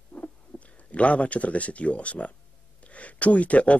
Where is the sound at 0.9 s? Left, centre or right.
Left.